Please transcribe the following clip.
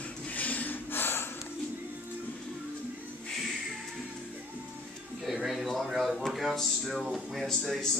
Okay, Randy Long, Reality Workouts, still Wednesday,